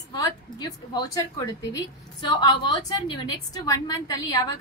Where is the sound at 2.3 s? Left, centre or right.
Centre.